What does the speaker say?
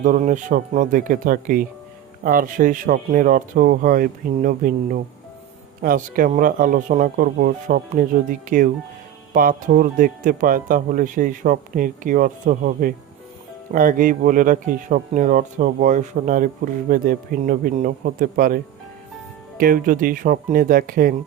ধরনের স্বপ্ন দেখে থাকি, আর সেই স্বপ্নের অর্থও হয় ভিন্ন ভিন্ন। আজকে আমরা আলোচনা করব স্বপ্নে যদি কেউ পাথর দেখতে পায় তাহলে সেই স্বপ্নের কী অর্থ হবে। আগেই বলে রাখি, স্বপ্নের অর্থ বয়স ও নারী পুরুষ ভেদে ভিন্ন ভিন্ন হতে পারে। কেউ যদি স্বপ্নে দেখেন।